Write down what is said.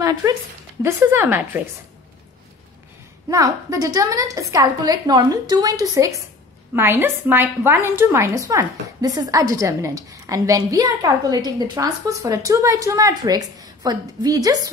Matrix. This is our matrix. Now the determinant is calculate normal 2 into 6 minus 1 into minus 1. This is our determinant. And when we are calculating the transpose for a 2 by 2 matrix, we just